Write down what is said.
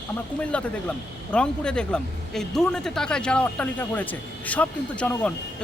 আমরা কুমিল্লাতে দেখলাম, রংপুরে দেখলাম, এই দুর্নীতি টাকায় যারা অট্টালিকা করেছে সব কিন্তু জনগণ।